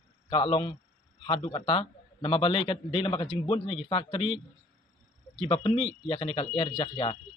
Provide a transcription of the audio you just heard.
ka la long haduh katta. Namar balei? Ka dei namar ka jingbun kine ki factory kiba pynmih ïa kane ka lyer jakhlia.